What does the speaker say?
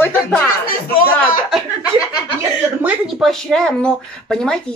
Это да. Честное слово. Да. Нет, нет, мы это не поощряем, но, понимаете,